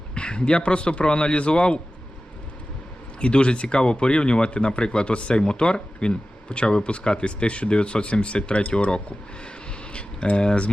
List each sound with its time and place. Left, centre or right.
0.1 s speech: left
3.2 s speech: left
8.9 s a sound: left
10.4 s speech: left